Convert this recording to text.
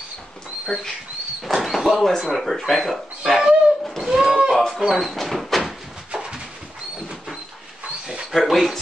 Perch. Whoa, that's not a perch. Back up. Back. Go off. Go on. Hey, wait.